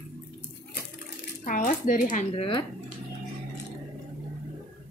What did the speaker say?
Kaos dari Hundred.